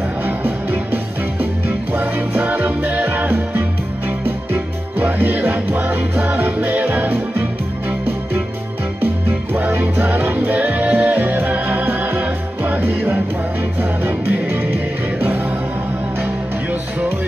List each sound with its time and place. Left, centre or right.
0.2 s music: right
9.6 s music: right